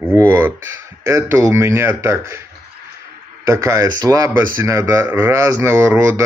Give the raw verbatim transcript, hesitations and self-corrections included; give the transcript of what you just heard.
Вот. Это у меня так, такая слабость иногда разного рода.